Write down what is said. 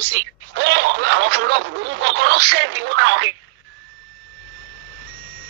Sí. Ó mọ̀ pé àwọn fún love lòun gbọ́ngàn ló send owó táwọn fi.